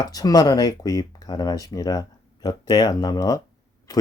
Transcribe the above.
1,000만 원에 구입 가능하십니다. 몇 대 안 남은.